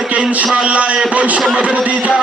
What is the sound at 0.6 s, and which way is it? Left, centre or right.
A man's voice, right.